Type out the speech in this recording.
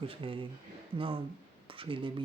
No, przy.